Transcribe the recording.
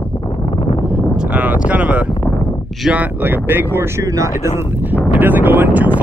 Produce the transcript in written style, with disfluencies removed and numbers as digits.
I don't know, it's kind of a giant, like a big horseshoe. Not, it doesn't go in too